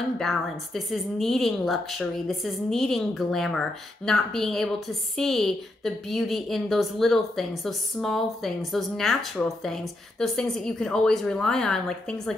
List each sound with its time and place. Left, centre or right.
0.2 s a woman's voice: centre